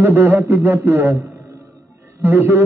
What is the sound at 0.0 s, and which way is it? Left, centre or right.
A man's voice, right.